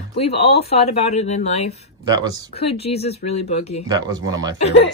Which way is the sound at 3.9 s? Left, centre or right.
Centre.